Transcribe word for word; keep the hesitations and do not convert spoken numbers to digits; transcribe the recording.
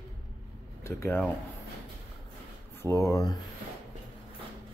Took out floor.